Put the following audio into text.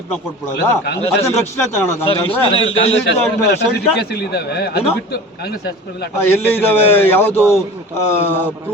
ನಾವು ಕೊಟ್ಬಿಡೋದಾ? ಅದನ್ನ ರಕ್ಷಣೆ ತಗೊಳೋದು ಹಂಗಾದ್ರೆ? ಕೇಸ್ಗಳಿದಾವೆ, ಅದು ಬಿಟ್ಟು ಕಾಂಗ್ರೆಸ್ ಶಾಸಕರ ಮೇಲೆ ಎಲ್ಲಿ ಇದಾವೆ? ಯಾವುದು?